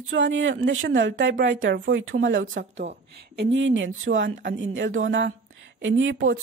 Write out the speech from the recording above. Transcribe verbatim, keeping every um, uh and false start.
Chuanin national typewriter vawi thum a lo chak tawh Annie nen chuan an in el dawn a, Annie pawh.